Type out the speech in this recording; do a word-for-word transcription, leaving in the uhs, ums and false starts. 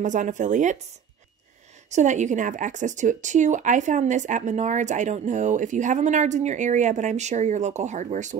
Amazon affiliates so that you can have access to it too. I found this at Menards. I don't know if you have a Menards in your area, but I'm sure your local hardware store.